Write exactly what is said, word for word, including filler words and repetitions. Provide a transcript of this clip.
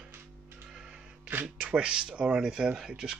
Doesn't twist or anything, it just